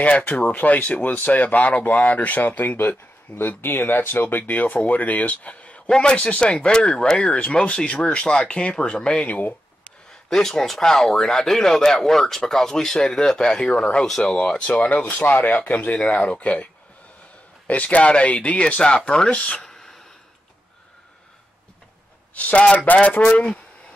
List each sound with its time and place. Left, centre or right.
0.0 s speech: left
9.2 s speech: left
10.3 s speech: centre
14.0 s speech: centre
14.7 s speech: left
17.6 s speech: left
19.6 s a sound: centre
22.3 s speech: left